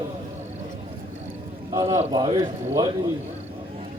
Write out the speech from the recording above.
આના ભાવેશ ભુવાની.